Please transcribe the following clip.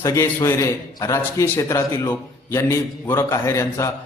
सगळे सोयरे, राजकीय क्षेत्रातील लोक यांनी गोरख आहेर यांचा.